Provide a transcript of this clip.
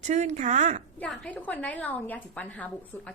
ชื่นค่ะ อยากให้ทุกคนได้ลองยาสีฟันฮาบุสูตร